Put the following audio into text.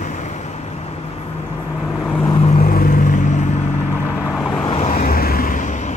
(no speech)